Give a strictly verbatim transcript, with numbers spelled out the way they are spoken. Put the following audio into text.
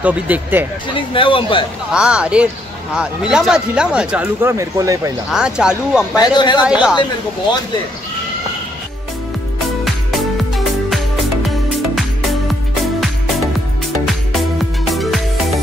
तो अभी देखते हैं। मैं हूँ अंपायर। हाँ अरे हाँ, हिला मत हिला मत, चालू करो मेरे को ले पहला। हाँ चालू, अंपायर तो है ना, आएगा। बहुत ले मेरे को, बहुत ले।